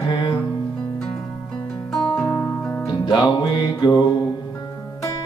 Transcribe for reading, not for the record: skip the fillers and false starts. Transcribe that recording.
Hand, and down we go.